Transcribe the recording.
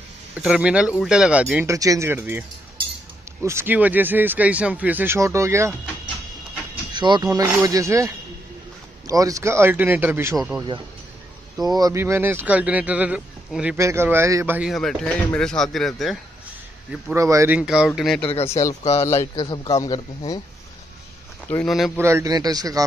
Terminal उल्टे लगा दिए, इंटरचेंज कर दिए। उसकी वजह से इसका ECM फिर से शॉर्ट हो गया। शॉर्ट होने की वजह से और इसका अल्टरनेटर भी शॉर्ट हो गया। तो अभी मैंने इसका अल्टरनेटर रिपेयर करवाया है। ये भाई यहाँ बैठे हैं, ये मेरे साथ ही रहते हैं। ये पूरा वायरिंग का, अल्टरनेटर का, सेल्फ का, लाइट का सब काम करते हैं। तो इन्होंने पूरा अल्टरनेटर इसका काम।